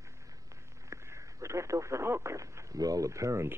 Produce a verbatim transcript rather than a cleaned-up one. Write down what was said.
Was left off the hook. Well, apparently.